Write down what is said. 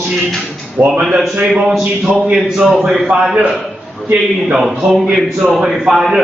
机，我们的吹风机通电之后会发热，电熨斗通电之后会发热。